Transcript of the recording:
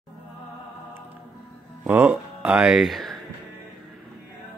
Well, I